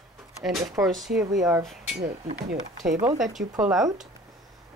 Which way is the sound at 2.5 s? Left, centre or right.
Right.